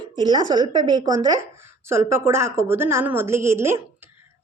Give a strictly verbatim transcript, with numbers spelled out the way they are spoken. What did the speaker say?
ಇಲ್ಲ ಸ್ವಲ್ಪ ಬೇಕು ಅಂದರೆ ಸ್ವಲ್ಪ ಕೂಡ ಹಾಕೋಬೋದು. ನಾನು ಮೊದಲಿಗೆ ಇಲ್ಲಿ.